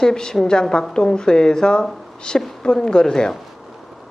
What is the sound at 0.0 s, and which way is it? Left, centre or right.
Speech, centre.